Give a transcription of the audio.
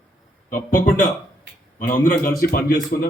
తప్పకుండా మనం అందరం కలిసి పనిచేసుకుందాం.